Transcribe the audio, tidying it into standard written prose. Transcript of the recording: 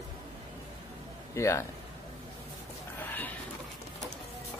Iya.